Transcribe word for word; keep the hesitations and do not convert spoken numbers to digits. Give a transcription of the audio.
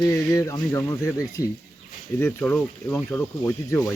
এদের আমি জন্ম থেকে দেখছি এদের চড়ক এবং চড়ক খুব ঐতিহ্যবাহী।